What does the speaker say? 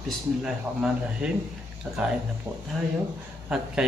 Bismillahirrahmanirrahim. Kakain na po tayo. At kay